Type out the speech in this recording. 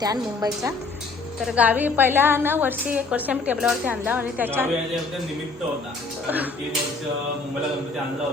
Stand मुंबईचा. तर गावी पहिला ना वर्षी एक वर्षी आम्ही टेबलावरती आणला आणि त्याच्या गावी यायच्या निमित्त होता, कारण 3 वर्ष मुंबईला गणपती आणला.